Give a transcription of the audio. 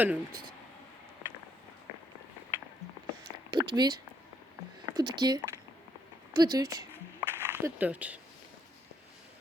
Pıt 1, pıt 2, pıt 3, pıt 4.